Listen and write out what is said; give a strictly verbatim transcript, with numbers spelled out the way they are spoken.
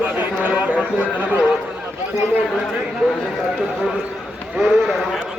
এবং।